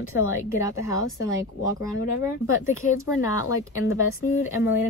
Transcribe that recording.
To like get out the house and like walk around, whatever. But the kids were not like in the best mood, and Malaina